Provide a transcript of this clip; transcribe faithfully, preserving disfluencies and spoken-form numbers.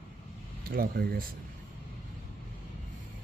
Lock হয়ে গেছে।